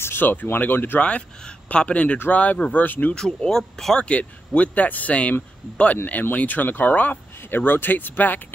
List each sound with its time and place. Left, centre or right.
0.0 s speech: left
1.7 s speech: centre
3.2 s speech: centre; by 8.5 s left